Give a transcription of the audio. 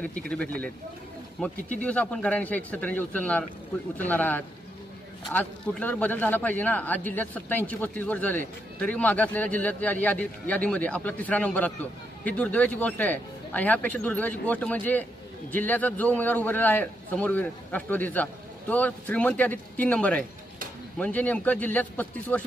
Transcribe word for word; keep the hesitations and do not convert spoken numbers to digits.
Ticket भेटलेले आहेत. मग किती दिवस आपण घराणेशाही सतरंजी उचलणार उचलणार आहात? आज कुठला तर बदल झाला पाहिजे ना. आज जिल्ह्यात सत्ता इंची पस्तीस वर्ष झाले तरी मागासलेल्या जिल्ह्यात यादी यादी यादीमध्ये आपला तिसरा नंबर लागतो. ही दुर्दैवाची गोष्ट आहे. आणि ह्यापेक्षा दुर्दैवाची गोष्ट म्हणजे जिल्ह्याचा जो उमेदवार उभारलेला आहे समोर राष्ट्रवादीचा, तो श्रीमंत यादीत तीन नंबर आहे. म्हणजे नेमकं जिल्ह्यात पस्तीस वर्ष.